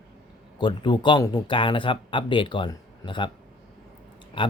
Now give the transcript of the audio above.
กดดูกล้องตรงกลางนะครับ อัปเดตก่อนนะครับ อัป